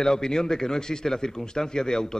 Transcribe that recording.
La opinión de que no existe la circunstancia de auto.